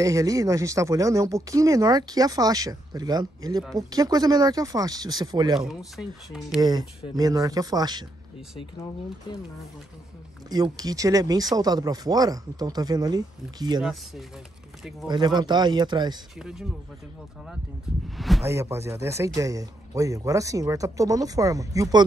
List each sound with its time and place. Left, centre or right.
0.0 s speech: centre
5.6 s speech: centre
7.2 s speech: centre
10.5 s speech: centre
13.7 s speech: centre
15.0 s speech: centre
16.3 s speech: centre
18.1 s speech: centre
18.4 s speech: centre